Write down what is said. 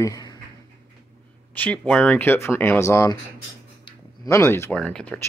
Cheap wiring kit from Amazon. None of these wiring kits are cheap.